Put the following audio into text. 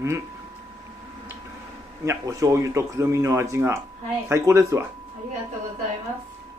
うん。いや、お醤油とくるみの味が最高ですわ。ありがとうございます。